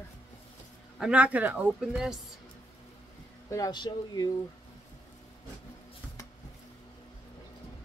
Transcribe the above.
I'm not going to open this, but I'll show you.